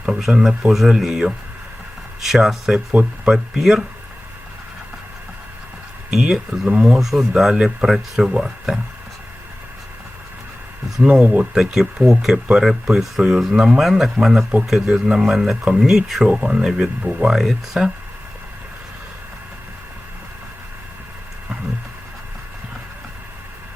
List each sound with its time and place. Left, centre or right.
0.2 s speech: centre
2.9 s speech: centre
6.1 s speech: centre
7.0 s speech: centre
10.9 s speech: centre
16.2 s speech: centre